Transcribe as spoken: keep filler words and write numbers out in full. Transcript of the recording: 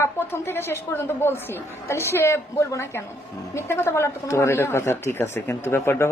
প্রথম থেকে শেষ পর্যন্ত বলছি, তাহলে সে বলবো না কেন? মিথ্যা কথা বলার তো কোনো মানেই হয় তোমার এটা কথা ঠিক আছে, কিন্তু ব্যাপারটা।